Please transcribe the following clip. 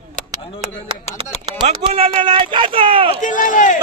మక్బూల్ అన్న నాయకత్వం.